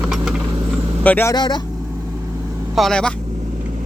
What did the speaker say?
เดี๋ยว ท่ออะไรวะ?